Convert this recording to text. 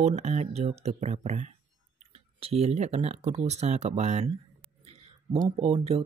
នអាចយកទៅប្រើប្រាស់ជាលក្ខណៈគ្រួសារក៏បាន បងប្អូនយក។